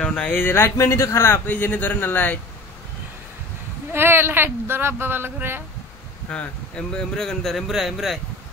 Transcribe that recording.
না, এই যে লাইট ম্যানই তো খারাপ, এই জন্য ধরেন না লাইট। এই লাইট ধর আব্বা ভালো করে। হ্যাঁ, এমব্রা কেন ধর, এমব্রা এমব্রা।